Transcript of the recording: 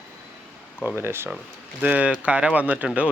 കോമ്പിനേഷനാണ്. ഇത് കര വന്നിട്ടുണ്ട്.